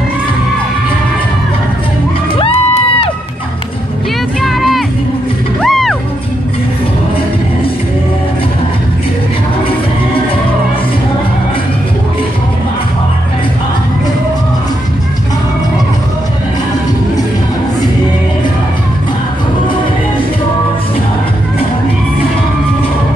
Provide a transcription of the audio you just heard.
You got it! Woo!